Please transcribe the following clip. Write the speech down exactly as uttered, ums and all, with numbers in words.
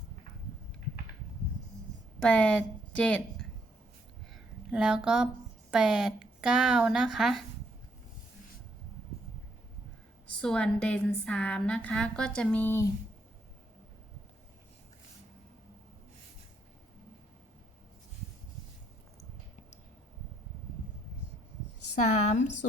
แปด เจ็ด แล้วก็แปด เก้านะคะ ส่วนเด่นสามนะคะก็จะมี สาม